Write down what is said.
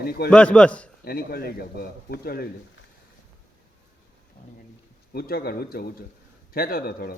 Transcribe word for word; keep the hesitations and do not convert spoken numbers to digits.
બસ બસ. એની call લઈ જાઓ, બસ ઊંચો લઈ લો, ઊંચો કર, ઊંચો ઊંચો ખેંચો તો થોડો.